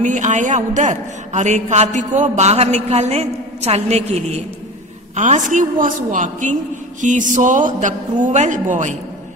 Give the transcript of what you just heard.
आया उधर और एक हाथी को बाहर निकालने चलने के लिए। As he was walking, he saw the cruel boy.